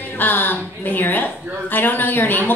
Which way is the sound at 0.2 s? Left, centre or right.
Left.